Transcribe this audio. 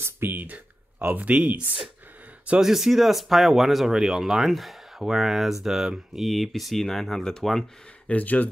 Speed of these. So as you see, the Aspire 1 is already online, whereas the EeePC 901 is just